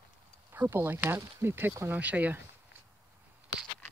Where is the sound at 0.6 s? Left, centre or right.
Right.